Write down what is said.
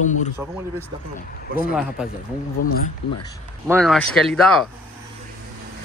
Um muro. Só vamos ali ver se dá pra... Vamos lá, rapaziada. Vamos lá. Em marcha. Mano, eu acho que ali dá, ó.